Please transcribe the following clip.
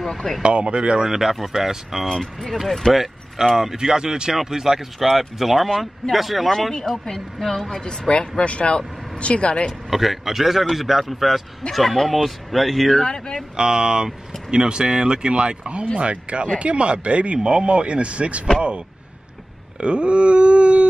Real quick. Oh, my baby got to run in the bathroom fast. But if you guys new to the channel, please like and subscribe. Is the alarm on? No, you guys see the alarm on? It should be open. No, I just rushed out. She's got it. Okay, Andrea's got to go use the bathroom fast. So Momo's right here. You got it, babe? You know what I'm saying? Looking like, oh my God, look at my baby Momo in a 6'4". Ooh.